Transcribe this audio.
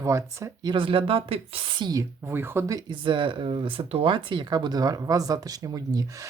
І розглядати всі виходи із ситуації, яка буде у вас в завтрашньому дні.